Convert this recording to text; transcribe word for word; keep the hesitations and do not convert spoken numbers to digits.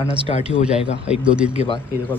आना स्टार्ट ही हो जाएगा एक दो दिन के बाद। ये देखो।